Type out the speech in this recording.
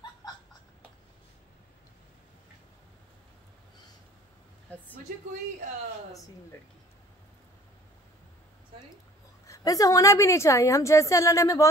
मुझे कोई हसीन लड़की। सॉरी। वैसे होना भी नहीं चाहिए, हम जैसे अल्लाह ने हमें बहुत।